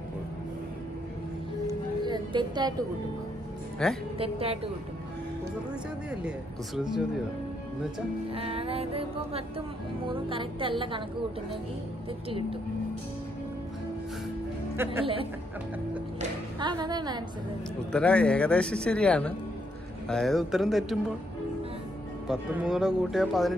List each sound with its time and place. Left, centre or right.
1.7 s a sound: centre
3.8 s speech: centre
4.2 s music: centre
6.2 s speech: centre
8.4 s music: centre
12.3 s music: centre
14.8 s music: centre
16.2 s music: centre
17.9 s speech: centre
22.3 s speech: centre